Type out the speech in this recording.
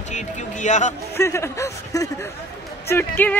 Cheat क्यों किया? चुटकी में।